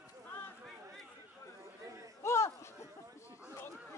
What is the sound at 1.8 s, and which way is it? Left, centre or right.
Chatter, right.